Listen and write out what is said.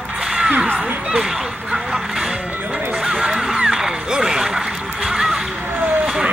Oh no.